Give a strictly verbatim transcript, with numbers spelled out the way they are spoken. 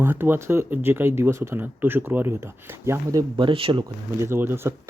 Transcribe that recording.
महत्त्वाचं जे काही दिवस होता ना, तो शुक्रवारी होता. यामध्ये बऱ्याचशा लोकांनी, म्हणजे जवळजवळ सत्तर.